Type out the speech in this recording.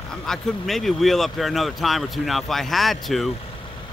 I could maybe wheel up there another time or two now if I had to.